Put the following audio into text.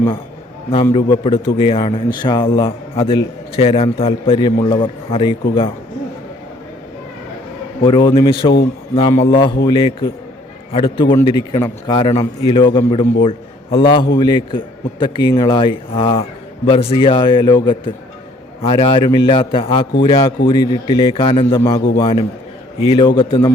നാം രൂപപ്പെടുത്തുകയാണ്. ഇൻഷാ അള്ളാഹ് അതിൽ ചേരാൻ താല്പര്യമുള്ളവർ അറിയിക്കുക. ഓരോ നിമിഷവും നാം അള്ളാഹുവിലേക്ക് അടുത്തുകൊണ്ടിരിക്കണം. കാരണം ഈ ലോകം വിടുമ്പോൾ അള്ളാഹുവിലേക്ക് മുത്തക്കീങ്ങളായി ആ ബർസിയായ ലോകത്ത് ആരാരുമില്ലാത്ത ആ കൂരാക്കൂരിരുട്ടിലേക്ക് ആനന്ദമാകുവാനും ഈ ലോകത്ത്.